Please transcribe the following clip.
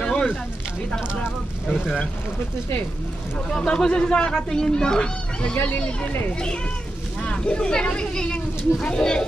Tapos na. Tapos na siya. Tapos na siya nakatingin daw. Nagalili sila eh.